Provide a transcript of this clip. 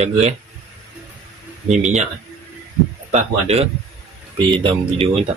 Jaga eh. Ni minyak eh. Atas pun ada, tapi dalam video ni tak.